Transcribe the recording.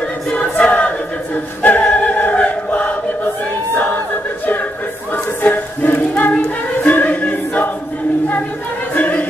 Tell if you're too. Merry, merry, while people sing songs of good cheer, Christmas is here. Merry, merry, merry, merry, ding dong, merry, merry, merry.